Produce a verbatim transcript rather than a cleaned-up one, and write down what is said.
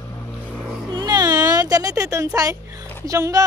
Nè, cho nên tôi tuần sai. Trong cái.